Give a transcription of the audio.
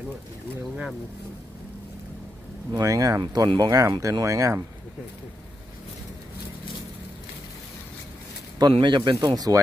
หน่วยงาม หน่วยงาม ต้นบ่งาม แต่หน่วยงาม ต้นไม่จำเป็นต้องสวย